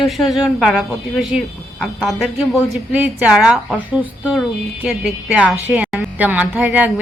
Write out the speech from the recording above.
স্বজন, পাড়া প্রতিবেশী, তাদেরকে বলছি প্লিজ যারা অসুস্থ রোগীকে দেখতে আসেন এটা মাথায় রাখবেন।